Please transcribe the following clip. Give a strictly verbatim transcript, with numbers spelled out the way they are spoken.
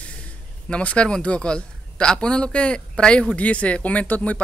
নমস্কাৰ বন্ধুসকল, তো আপোনালোকে প্ৰায়ে সুধি আছে কমেণ্টত মই।